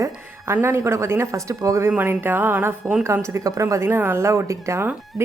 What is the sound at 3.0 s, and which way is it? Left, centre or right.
Speech, right.